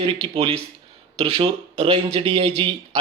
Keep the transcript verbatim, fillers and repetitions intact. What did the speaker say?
ഒരുക്കി police. Thrissur range D I G.